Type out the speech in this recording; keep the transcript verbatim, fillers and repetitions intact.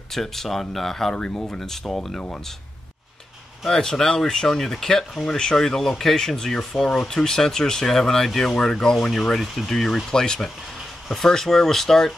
Tips on uh, how to remove and install the new ones. All right, so now that we've shown you the kit, I'm gonna show you the locations of your four oh two sensors so you have an idea where to go when you're ready to do your replacement. The first where we'll start